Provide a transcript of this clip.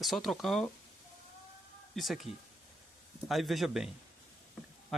É só trocar isso aqui. Aí veja bem.